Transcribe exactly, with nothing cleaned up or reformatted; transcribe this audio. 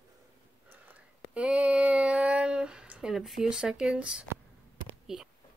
And in a few seconds, yeah.